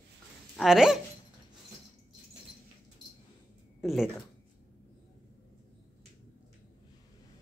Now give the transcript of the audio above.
अरे ले तो।